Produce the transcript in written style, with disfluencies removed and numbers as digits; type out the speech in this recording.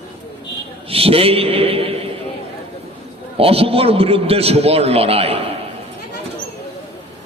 সেই অশুভর বিরুদ্ধে শুভর লড়াই।